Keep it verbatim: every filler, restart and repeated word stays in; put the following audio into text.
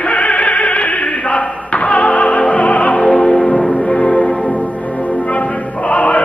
La spada.